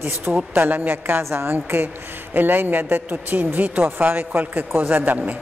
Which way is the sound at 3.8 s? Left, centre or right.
Right.